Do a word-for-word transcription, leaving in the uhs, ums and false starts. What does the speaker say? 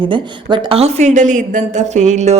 But ಆ ಫೀಲ್ಡಲ್ಲಿ ಇದ್ದಂಥ ಫೀಲ್.